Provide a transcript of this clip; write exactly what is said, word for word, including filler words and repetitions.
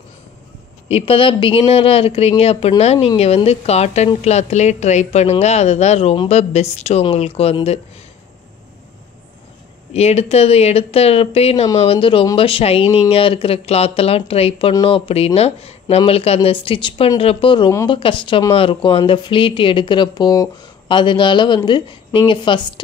இப்போ தான் பிகினராக இருக்கிறீங்க அப்படின்னா நீங்கள் வந்து காட்டன் கிளாத்லேயே ட்ரை பண்ணுங்கள். அதுதான் ரொம்ப பெஸ்ட்டு உங்களுக்கு. வந்து எடுத்தது எடுத்தப்பே நம்ம வந்து ரொம்ப ஷைனிங்காக இருக்கிற கிளாத்தெல்லாம் ட்ரை பண்ணோம் அப்படின்னா நம்மளுக்கு அந்த ஸ்டிச் பண்ணுறப்போ ரொம்ப கஷ்டமாக இருக்கும், அந்த ஃப்ளீட் எடுக்கிறப்போ. அதனால வந்து நீங்கள் ஃபஸ்ட்டு.